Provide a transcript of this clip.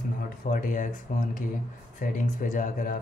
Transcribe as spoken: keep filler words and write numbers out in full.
Note forty x phone की settings पे जाकर आप।